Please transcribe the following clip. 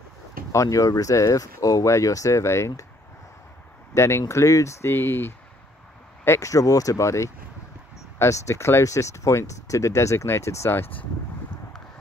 on your reserve or where you're surveying, then include the extra water body as the closest point to the designated site.